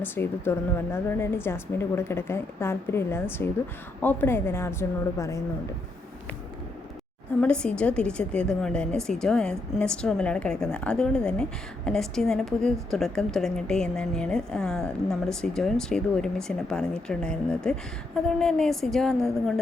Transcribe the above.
ശ്രീതു തുറന്നു പറഞ്ഞത്. അതുകൊണ്ട് തന്നെ ജാസ്മിന്റെ കൂടെ കിടക്കാൻ താല്പര്യമില്ലാന്ന് ശ്രീതു ഓപ്പണായി തന്നെ അർജുനോട് പറയുന്നുണ്ട്. നമ്മുടെ സിജോ തിരിച്ചെത്തിയത് കൊണ്ട് തന്നെ സിജോ നെക്സ്റ്റ് റൂമിലാണ് കിടക്കുന്നത്. അതുകൊണ്ട് തന്നെ നെക്സ്റ്റിൽ തന്നെ പുതിയൊരു തുടക്കം തുടങ്ങട്ടെ എന്ന് തന്നെയാണ് നമ്മുടെ സിജോയും ശ്രീതു ഒരുമിച്ച് തന്നെ പറഞ്ഞിട്ടുണ്ടായിരുന്നത്. അതുകൊണ്ട് തന്നെ സിജോ വന്നത് കൊണ്ട്.